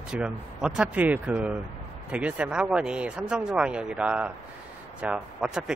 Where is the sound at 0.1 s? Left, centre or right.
Centre.